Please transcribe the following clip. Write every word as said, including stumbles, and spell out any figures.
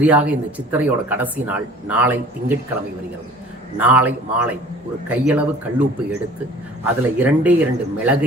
சரியாக இந்த சித்திரையோட கடைசி நாள் நாளை திங்கட்கிழமை வருகிறது. நாளை மாலை ஒரு கையளவு கல்லுப்பு எடுத்து அதில் இரண்டே இரண்டு மிளகு.